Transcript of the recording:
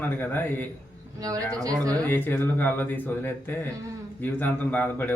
కదా, ఎవరైతే అనకూడదు, ఏ చేతులు కాల్లో తీసి వదిలేస్తే జీవితాంతం బాధపడే.